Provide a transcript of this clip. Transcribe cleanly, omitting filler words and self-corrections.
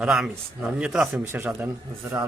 Ramis. No nie trafił mi się żaden z Realu.